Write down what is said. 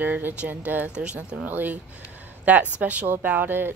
Agenda. There's nothing really that special about it.